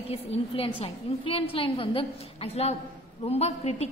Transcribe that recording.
Is influence line. Influence line வந்து ஆக்சுவலாக ரொம்ப கிரிட்டிக்கல்.